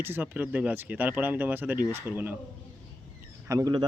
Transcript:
সব ফেরত দেবে আজকে, তারপরে আমি তোমার সাথে ডিভোর্স করবো না। হামিগুলো দাও।